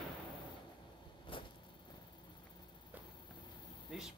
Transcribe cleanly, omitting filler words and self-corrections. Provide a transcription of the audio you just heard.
These